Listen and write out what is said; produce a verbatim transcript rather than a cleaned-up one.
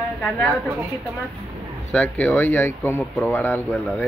Ganar otro poquito más. O sea que hoy hay como probar algo heladero.